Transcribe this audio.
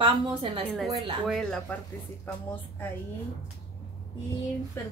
Vamos en la escuela. En la escuela participamos ahí. Y